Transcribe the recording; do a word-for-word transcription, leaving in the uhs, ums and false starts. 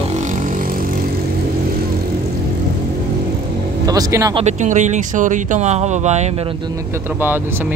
Tapos kinakabit yung railings ho rito mga kababayan. Meron doon nagtatrabaho doon sa may